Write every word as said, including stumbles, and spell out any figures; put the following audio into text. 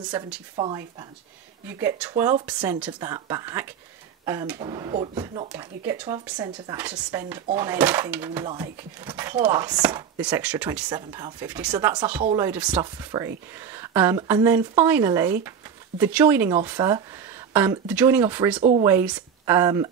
seventy-five pounds. You get twelve percent of that back, um, or not back, you get twelve percent of that to spend on anything you like, plus this extra twenty-seven pounds fifty. So that's a whole load of stuff for free. Um, and then finally, the joining offer. Um, the joining offer is always um,